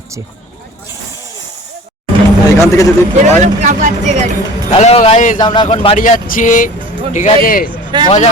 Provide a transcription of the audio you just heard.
এখান থেকে যদি একটু হয়। হ্যালো গাইস, আমরা এখন বাড়ি যাচ্ছি, ঠিক আছে, মজা।